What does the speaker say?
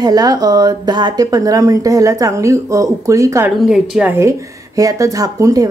ह्याला 10 ते 15 मिनिटं ह्याला चांगली उकळी काढून घ्यायची आहे. हे आता झाकून ठेवायचं.